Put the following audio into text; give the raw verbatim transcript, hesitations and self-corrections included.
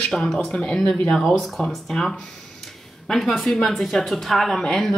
Aus einem Ende wieder rauskommst, ja. Manchmal fühlt man sich ja total am Ende.